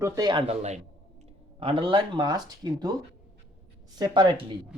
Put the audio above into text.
দুটোতেই underline, underline must কিন্তু separately.